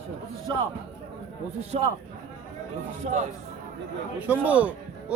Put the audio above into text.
2500, 2500, 2500। Shambhu.